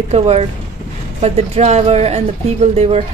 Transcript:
Recovered, but the driver and the people they were.